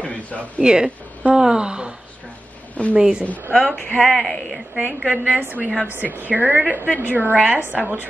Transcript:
Yeah. Oh, amazing. Okay, thank goodness we have secured the dress. I will try.